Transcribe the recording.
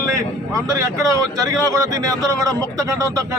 అందరూ ఎక్కడ జరిగినా కూడా దీన్ని అందరూ కూడా ముక్త కంఠంతో.